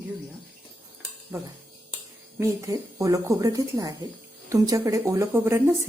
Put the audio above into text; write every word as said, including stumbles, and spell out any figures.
घेऊया. बघा, मी इथे ओलं खोबरं घेतलं आहे. तुमच्याकडे ओलं खोबरं नसेल.